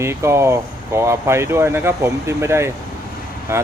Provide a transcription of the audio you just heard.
นี้ก็ขออภัยด้วยนะครับผมที่ไม่ได้ หา